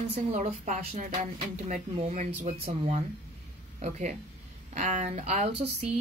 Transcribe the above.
A lot of passionate and intimate moments with someone, okay? And I also see